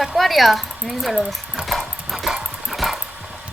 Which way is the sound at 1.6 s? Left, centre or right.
Centre.